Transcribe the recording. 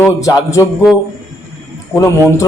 যাগযজ্ঞ, কোনো মন্ত্র।